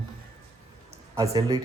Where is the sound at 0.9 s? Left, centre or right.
Centre.